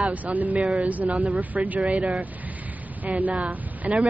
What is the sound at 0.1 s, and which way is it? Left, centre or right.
Speech, right.